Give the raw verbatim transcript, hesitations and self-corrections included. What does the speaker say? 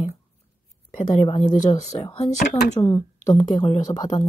배달이 많이 늦어졌어요. 한 시간 좀 넘게 걸려서 받았는데.